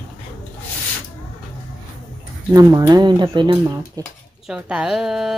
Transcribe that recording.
Nó mở nó đâu phải nó mở kìa. Cho ta.